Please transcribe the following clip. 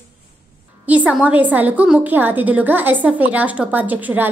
ఈ సమావేశాలకు ముఖ్య అతిథులుగా ఎస్ఎఫ్ఐ రాష్ట్ర ఉపాధ్యక్షురాలు.